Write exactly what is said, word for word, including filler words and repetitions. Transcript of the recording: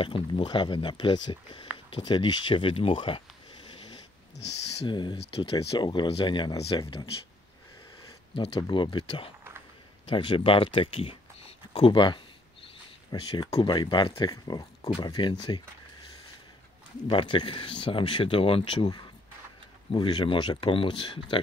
Taką dmuchawę na plecy, to te liście wydmucha z, tutaj z ogrodzenia na zewnątrz. No to byłoby to. Także Bartek i Kuba, właściwie Kuba i Bartek, bo Kuba więcej. Bartek sam się dołączył, mówi, że może pomóc. Tak.